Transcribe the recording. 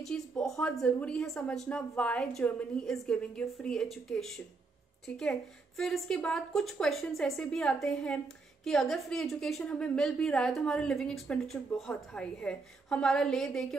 चीज़ बहुत ज़रूरी है समझना, why Germany is giving you free education, ठीक है। फिर इसके बाद कुछ क्वेश्चंस ऐसे भी आते हैं कि अगर फ्री एजुकेशन हमें मिल भी रहा है तो हमारा लिविंग एक्सपेंडिचर बहुत हाई है, हमारा ले दे के।